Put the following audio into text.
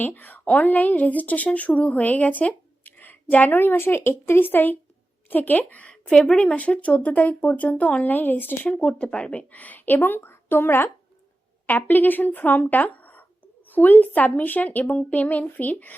Online registration শুরু হয়ে গেছে। জানুয়ারি মাসের 31 তারিখ থেকে ফেব্রুয়ারি মাসের 14 তারিখ পর্যন্ত অনলাইন রেজিস্ট্রেশন করতে পারবে এবং তোমরা অ্যাপ্লিকেশন ফর্মটা ফুল সাবমিশন এবং পেমেন্ট ফির।